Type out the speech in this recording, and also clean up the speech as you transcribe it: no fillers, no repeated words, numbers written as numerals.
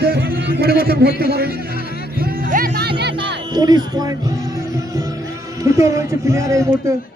পরিবর্তন ঘটতে পারে। 19 পয়েন্ট দুটো রয়েছে প্লেয়ার এই মুহূর্তে।